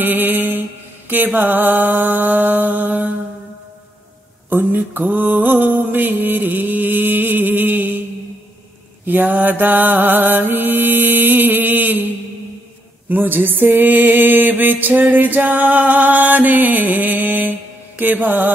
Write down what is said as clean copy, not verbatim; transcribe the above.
के बाद उनको मेरी याद आई, मुझसे बिछड़ जाने के बाद।